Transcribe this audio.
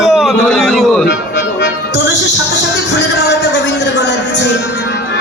তুলসীর সাথে সাথে ফুলের মালাটা গোবিন্দের গলায় দিয়েছে।